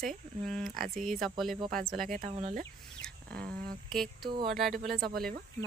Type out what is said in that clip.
আজি যাব লাগিব পাছবেলাকৈ টাউনলৈ, কেকটো অৰ্ডাৰ দিবলৈ যাব লাগিব।